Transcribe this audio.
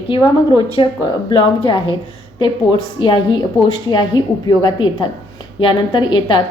किंवा मग रोजचे ब्लॉग जे आहेत ते पोस्ट याही उपयोगात येतात. यानंतर येतात.